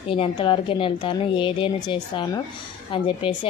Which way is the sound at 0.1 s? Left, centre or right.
Centre.